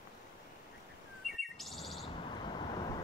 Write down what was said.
(no speech)